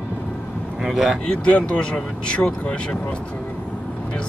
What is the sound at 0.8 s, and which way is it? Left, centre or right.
Speech, centre.